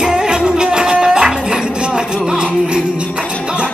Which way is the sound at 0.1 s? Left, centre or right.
Centre.